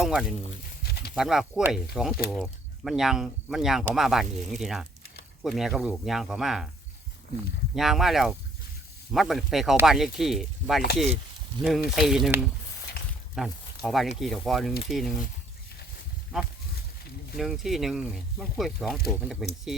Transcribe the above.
งวดนี้ฝันว่าควายสองตัวมันย่างเข้ามาบ้านเองจังซี่นะ ควายแม่กับลูกย่างเข้ามา ย่างมาแล้ว มันไปเข้าบ้านเลขที่ 141 นั่น เข้าบ้านเลขที่เจ้าพ่อ 141 เอ้า 141 นี่มันควายสองตัวมันจะเป็น